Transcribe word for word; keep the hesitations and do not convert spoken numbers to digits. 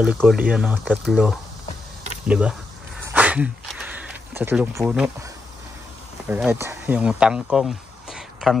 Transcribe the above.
Likod yan oh, tatlo. Di ba? Tatlong puno. Alright, yung tangkong. Kang.